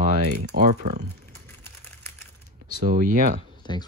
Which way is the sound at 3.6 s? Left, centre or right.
Centre.